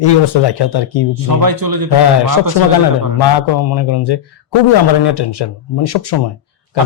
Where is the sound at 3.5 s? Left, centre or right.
Left.